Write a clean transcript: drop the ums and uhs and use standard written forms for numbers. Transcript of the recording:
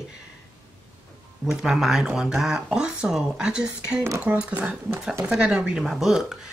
With my mind on God. Also, I just came across, because once I got done reading my book,